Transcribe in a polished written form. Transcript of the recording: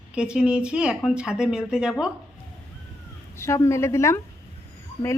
কেচে নিয়েছি, এখন ছাদে মেলতে যাব। সব মেলে দিলাম। মেলে।